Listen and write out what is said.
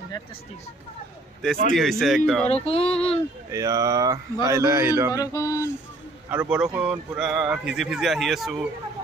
Tasty হৈছে একদম। বৰষুণ। এয়া খাই লৈ আহিলো আমি। বৰষুণ। আৰু বৰষুণ, পুৰা ভিজি ভিজি আহি আছো।